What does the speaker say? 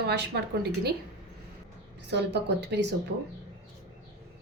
Wash ಮಾಡ್ಕೊಂಡಿದ್ದೀನಿ. ಸ್ವಲ್ಪ ಕೊತ್ತಂಬರಿ ಸೊಪ್ಪು.